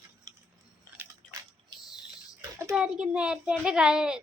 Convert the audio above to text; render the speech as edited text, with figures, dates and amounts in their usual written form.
അതായിരിക്കും നേരത്തെ എന്റെ.